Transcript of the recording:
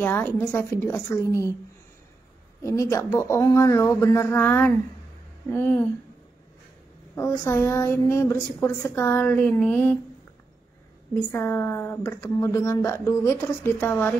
Ya, ini saya video asli nih. Ini gak bohongan loh, beneran. Nih. Oh, saya ini bersyukur sekali nih bisa bertemu dengan Mbak Dwi, terus ditawari.